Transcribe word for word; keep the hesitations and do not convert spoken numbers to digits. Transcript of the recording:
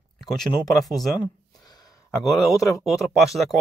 E continuo parafusando. Agora outra, outra parte da